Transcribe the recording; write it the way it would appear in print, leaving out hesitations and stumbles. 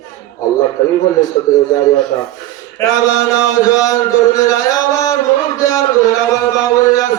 আল্লাহ কবি বললে সদরে জারিয়াতা। আমার নওজোয়ান তরুণেরা, আমার মুরব্বিয়ান, আমার বাবুরা।